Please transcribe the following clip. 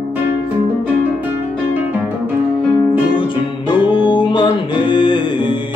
Would you know my name?